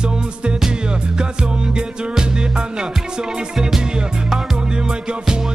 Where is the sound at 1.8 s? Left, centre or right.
Centre.